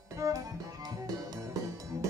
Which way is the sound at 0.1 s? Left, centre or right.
Right.